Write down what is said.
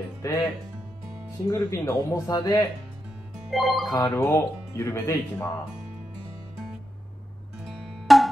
て、シングルピンの重さでカールを緩めていきます。